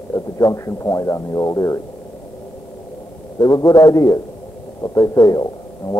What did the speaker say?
at the junction point on the Old Erie. They were good ideas, but they failed. And